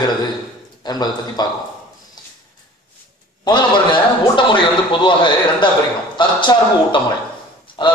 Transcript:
என்பதை பத்தி பார்க்கணும். முதல்ல பாருங்க, ஊட்டமுறை வந்து பொதுவாக ரெண்டா பிரிக்கணும். தற்சார்பு ஊட்டமுறை.